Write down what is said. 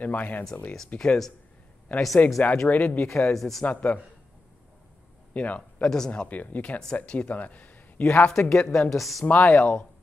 In my hands at least, because, and I say exaggerated because it's not the, you know, that doesn't help you. You can't set teeth on that. You have to get them to smile.